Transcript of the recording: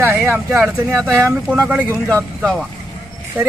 आहे आमच्या अडचणी आता हे आम्ही कोणाकडे घेऊन जावा तरी.